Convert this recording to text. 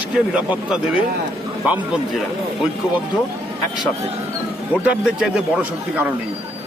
নিরাপত্তা দেবে বামপন্থীরা ঐক্যবদ্ধ একসাথে। ভোটারদের চাইতে বড় শক্তি কারণ নেই।